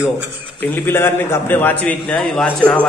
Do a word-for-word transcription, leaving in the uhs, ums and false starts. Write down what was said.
పెళ్లి పిల్లగారిని నేను అప్పుడే వాచ్ పెట్టినా, ఈ వాచ్ నా.